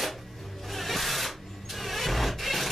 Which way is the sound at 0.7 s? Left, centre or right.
Centre.